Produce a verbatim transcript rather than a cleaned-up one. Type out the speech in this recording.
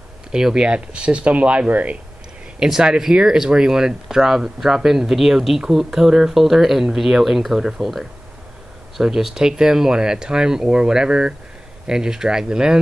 And you'll be at System Library. Inside of here is where you want to drop, drop in video decoder folder and video encoder folder. So just take them one at a time or whatever and just drag them in.